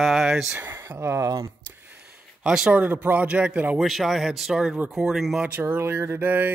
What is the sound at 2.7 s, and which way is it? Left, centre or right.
Speech, right.